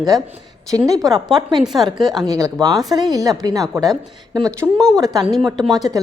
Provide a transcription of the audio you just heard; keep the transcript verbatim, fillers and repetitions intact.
சின்ன இப்போ ஒரு அப்பார்ட்மெண்ட்ஸாக இருக்குது, அங்கே எங்களுக்கு வாசலே இல்லை அப்படின்னா கூட நம்ம சும்மா ஒரு தண்ணி மட்டுமாச்சும்.